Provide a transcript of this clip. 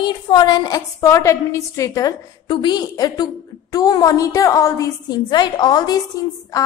Need for an expert administrator to monitor all these things, right? All these things.